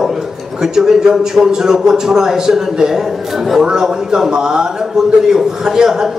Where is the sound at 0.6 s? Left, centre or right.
Centre.